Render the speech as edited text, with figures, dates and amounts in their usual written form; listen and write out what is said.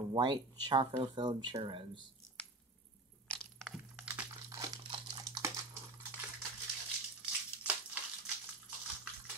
White choco-filled churros.